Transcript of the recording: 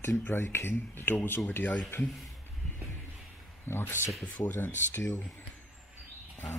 Didn't break in, the door was already open. Like I said before, don't steal.